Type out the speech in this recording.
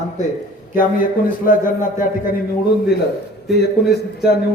सांगते की आम्ही 19ला ज्यांना त्या ठिकाणी निवडून दिलं ते 19च्या निवडून.